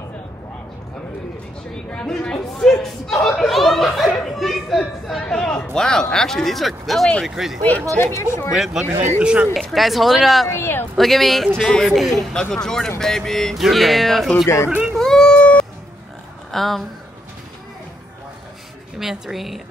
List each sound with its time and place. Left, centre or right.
1.9 s speech: centre
4.1 s chatter: centre
5.2 s a man's voice: centre
8.0 s speech: left
8.5 s speech: centre
9.2 s speech: centre
9.5 s speech: centre
10.5 s speech: left
11.0 s a man's voice: centre
14.4 s speech: left
15.0 s a sound: centre
16.5 s speech: centre
18.9 s speech: centre